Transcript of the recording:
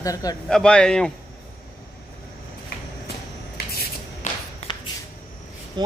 આધાર card. એ ભાઈ, અહીંયા.